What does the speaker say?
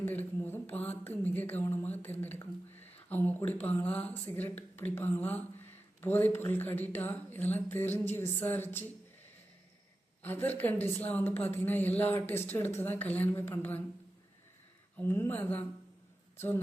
தேர்ந்தெடுக்கும் போதும் பார்த்து மிக கவனமாக தேர்ந்தெடுக்கணும். அவங்க குடிப்பாங்களா, சிகரெட் பிடிப்பாங்களா, போதைப் பொருளுக்கு அடிக்டா, இதெல்லாம் தெரிஞ்சு விசாரித்து. அதர் கண்ட்ரிஸ்லாம் வந்து பார்த்திங்கன்னா எல்லா டெஸ்ட்டும் எடுத்து தான் கல்யாணமே பண்ணுறாங்க. உண்மை அதான். ஸோ.